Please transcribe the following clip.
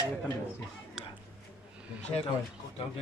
Phambili. Shaya khona.